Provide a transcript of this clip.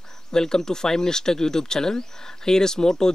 Welcome to 5 Minutes Tech YouTube channel. Here is Moto.